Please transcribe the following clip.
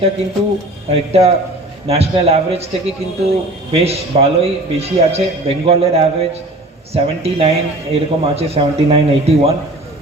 এটা কিন্তু একটা ন্যাশনাল অ্যাভারেজ থেকে কিন্তু বেশ ভালোই বেশি আছে। বেঙ্গলের অ্যাভারেজ 79 এরকম আছে, 79, 81।